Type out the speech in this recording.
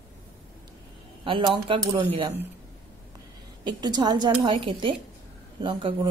আর লঙ্কা গুঁড়ো নিলাম, একটু ঝাল ঝাল হয় খেতে, লঙ্কা গুঁড়ো।